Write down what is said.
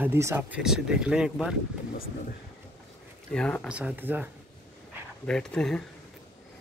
हदीस आप फिर से देख लें एक बार। यहाँ असातिज़ा बैठते हैं।